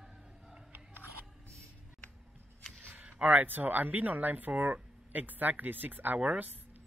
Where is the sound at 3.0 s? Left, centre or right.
Right.